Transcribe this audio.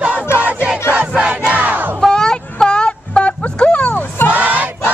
Those budget cuts right now! Fight, fight, fight for schools! Fight,